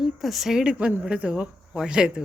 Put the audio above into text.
ಸ್ವಲ್ಪ ಸೈಡಿಗೆ ಬಂದ್ಬಿಡೋದು ಒಳ್ಳೆಯದು.